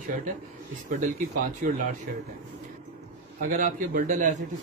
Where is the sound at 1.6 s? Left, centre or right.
Right.